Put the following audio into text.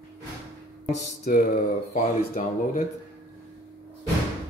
Once the file is downloaded,